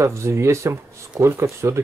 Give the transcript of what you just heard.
Взвесим, сколько все-таки.